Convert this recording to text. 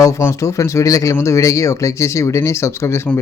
Farms 2. Friends, వీడియోలోకి వెళ్ళే ముందు వీడియోకి ఒక లైక్ చేసి వీడియోని సబ్స్క్రైబ్ చేసుకుని.